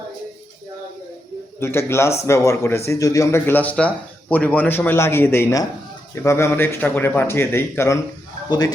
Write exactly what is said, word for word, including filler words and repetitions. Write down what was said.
দুইটা গ্লাস ব্যবহার করেছি। যদিও আমরা গ্লাসটা পরিবহনের সময় লাগিয়ে দেই না, এভাবে আমরা এক্সট্রা করে পাঠিয়ে দেই, কারণ প্রতিটি।